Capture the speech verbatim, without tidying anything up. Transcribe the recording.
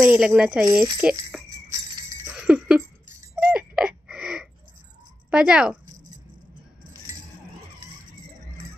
नहीं लगना चाहिए इसके। बजाओ।